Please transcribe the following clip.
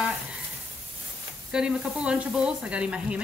Got him a couple Lunchables. I got him a ham.